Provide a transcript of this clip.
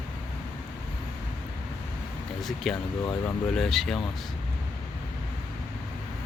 Yazık yani, bu hayvan böyle yaşayamaz.